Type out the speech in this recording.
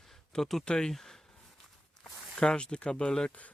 To tutaj każdy kabelek.